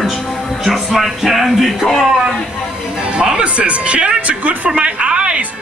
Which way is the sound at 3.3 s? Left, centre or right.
Right.